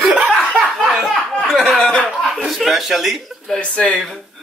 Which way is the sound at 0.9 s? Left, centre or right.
Centre.